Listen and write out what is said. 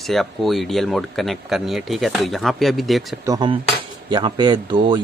से आपको EDL mode connect करनी है, ठीक है। तो यहाँ पे अभी देख सकते हो हम यहाँ पे दो।